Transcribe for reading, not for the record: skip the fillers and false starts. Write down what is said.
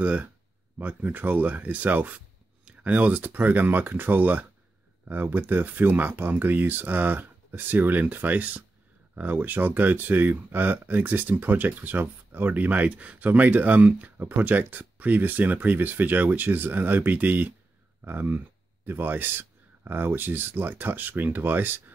The microcontroller itself. And in order to program my controller with the Fuelmap, I'm going to use a serial interface, which I'll go to an existing project which I've already made. So I've made a project previously in a previous video, which is an OBD device, which is like touchscreen device.